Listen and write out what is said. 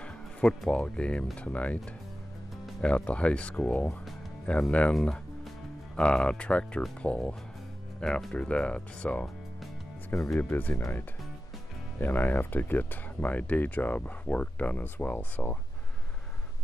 Football game tonight at the high school, and then tractor pull after that. So it's going to be a busy night, and I have to get my day job work done as well. So.